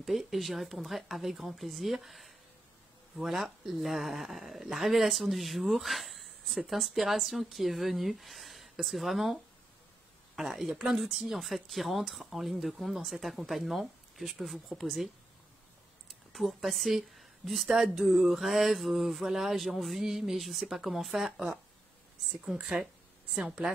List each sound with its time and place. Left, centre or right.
0.0 s a woman's voice: centre
16.1 s speech: centre
22.6 s speech: centre